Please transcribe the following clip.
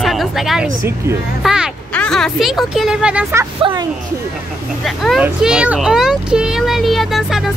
A dança da galinha. É 5 quilos. Pai, 5 quilos ele vai dançar funk. 1 quilo, 1 quilo ele ia dançar a dança.